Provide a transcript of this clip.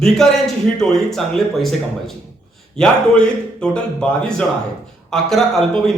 भिकाऱ्यांची ही टोळी चांगले पैसे कमवायची. या टोळीत टोटल 22 जण आहेत. 11 अल्पवयीन.